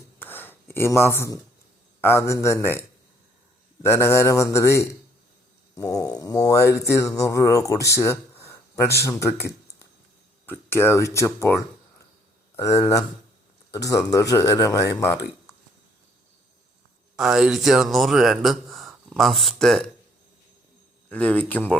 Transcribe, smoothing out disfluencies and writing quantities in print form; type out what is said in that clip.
ഈ മാസം ആദ്യം തന്നെ ധനകാര്യമന്ത്രി 3200 രൂപ കുടിശ്ശിക പെൻഷൻ പ്രഖ്യാപിച്ചപ്പോൾ അതെല്ലാം ഒരു സന്തോഷകരമായി മാറി. 1600 2 മാസത്തെ ലഭിക്കുമ്പോൾ.